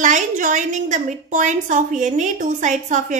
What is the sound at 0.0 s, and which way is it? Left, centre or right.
A woman's voice, right.